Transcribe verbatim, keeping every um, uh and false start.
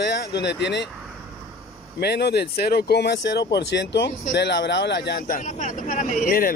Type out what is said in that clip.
Donde tiene menos del cero coma cero por ciento de labrado la llanta. Miren.